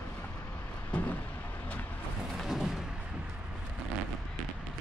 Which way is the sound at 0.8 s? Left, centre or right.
Left.